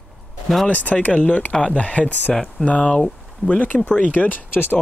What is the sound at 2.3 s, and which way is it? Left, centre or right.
Speech, centre.